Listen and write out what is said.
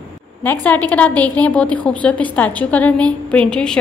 Next article आप देख रहे हैं बहुत ही खूबसूरत पिस्ताचियो कलर में प्रिंटेड।